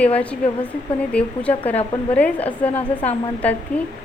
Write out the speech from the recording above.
देवाची व्यवस्थितपणे देवपूजा करा. पण बरेच जण असं म्हणतात की.